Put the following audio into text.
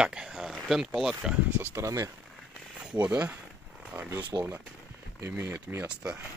Так, тент-палатка со стороны входа, безусловно, имеет место.